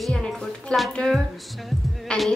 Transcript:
And it would flatter any.